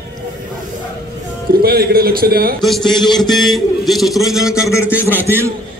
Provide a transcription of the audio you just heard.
कृपया इकडे लक्ष द्या. तर स्टेजवरती जे सूत्रसंचालन करणार तेच राहतील.